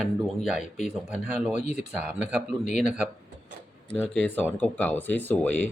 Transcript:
ดวงใหญ่ปี 2523 นะครับ รุ่นนี้นะครับ เนื้อเกสรเก่าๆสวยๆ